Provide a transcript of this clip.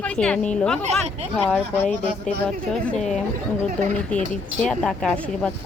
খেয়ে নিল। খাওয়ার পরেই দেখতে পাচ্ছ যে উলুধ্বনি দিয়ে দিচ্ছে আর তাকে আশীর্বাদ।